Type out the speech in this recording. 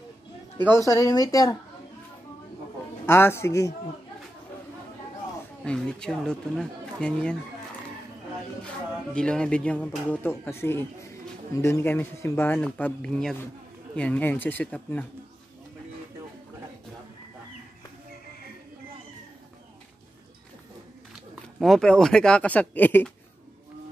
Ikaw sa waiter? Ah, sige. Ay, lechon, luto na. Yan, yan. Di lang na video ang pagluto kasi nandun kami sa simbahan nagpabinyag. Yan, ngayon, set up na. Mo pa, waray kakasaki.